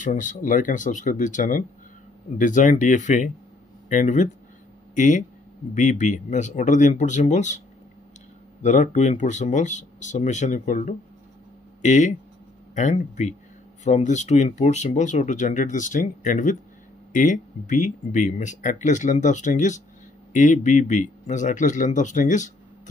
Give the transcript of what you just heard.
Students, like and subscribe this channel. Design DFA end with A B B. Means what are the input symbols? There are two input symbols, summation equal to A and B. From these two input symbols, we have to generate the string end with A B B. Means at least length of string is A B B. Means at least length of string is